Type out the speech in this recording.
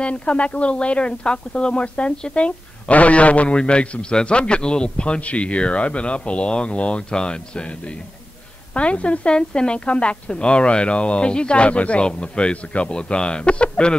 Then come back a little later and talk with a little more sense, you think? Oh, yeah, when we make some sense. I'm getting a little punchy here. I've been up a long, long time, Sandy. Find some sense and then come back to me. All right, I'll slap myself in the face a couple of times. Been a